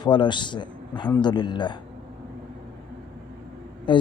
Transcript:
ফল আসছে, আলহামদুলিল্লাহ। এই।